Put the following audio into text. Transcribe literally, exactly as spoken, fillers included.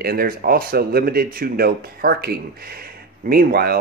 And there's also limited to no parking. Meanwhile,